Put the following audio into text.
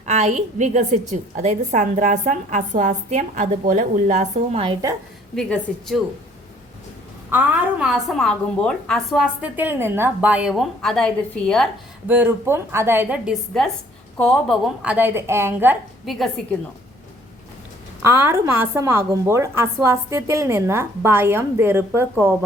ആയി വികസിച്ചു. അതായത് സന്ത്രാസം, അസ്വാസ്ഥ്യം, അതുപോലെ ഉല്ലാസവുമായിട്ട് വികസിച്ചു. 6 മാസമാകുമ്പോൾ അസ്വാസ്ഥ്യത്തിൽ നിന്ന് ഭയവും, അതായത് ഫിയർ, വെറുപ്പും, അതായത് ഡിസ്ഗസ്റ്റ്, കോപവും, അതായത് ആങ്കർ വികസിക്കുന്നു. 6 മാസമാകുമ്പോൾ അസ്വാസ്ഥ്യത്തിൽ നിന്ന് ഭയം, വെറുപ്പ്, കോപം.